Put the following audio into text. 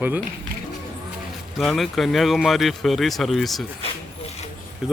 ഇതാണ് Kanyakumari ferry service. ഇത്.